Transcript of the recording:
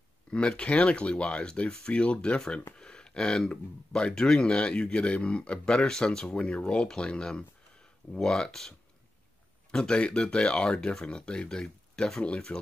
Mechanically wise, they feel different. And by doing that, you get a better sense of when you're role-playing them, that they are different, that they definitely feel